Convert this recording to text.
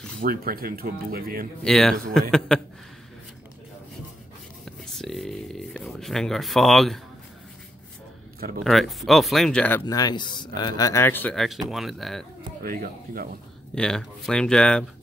Just reprinted into oblivion. Yeah. Let's see. Elvish Vanguard Fog. All right. Oh, Flame Jab. Nice. I actually wanted that. There you go. You got one. Yeah. Flame Jab.